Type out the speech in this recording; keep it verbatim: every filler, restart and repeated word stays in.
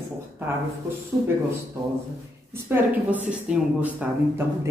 Confortável, ficou super gostosa. Espero que vocês tenham gostado, então.